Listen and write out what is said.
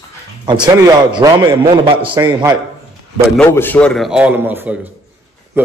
I'm telling y'all, Drama and Mona about the same height, but Nova shorter than all the motherfuckers.